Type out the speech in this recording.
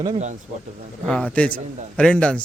ना मी. हां, तेच रेन डान्स.